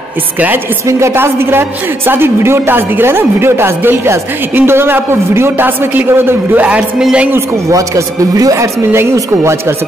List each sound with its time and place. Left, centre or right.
0.8 s speech: right
1.1 s a woman's voice: right
7.0 s a woman's voice: centre
7.7 s a man's voice: right
9.1 s speech: right